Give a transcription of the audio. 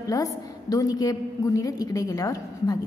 Plus 2 इकडे गुणिले, इकडे गेल्यावर भागिले.